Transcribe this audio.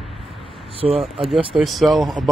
So I guess they sell a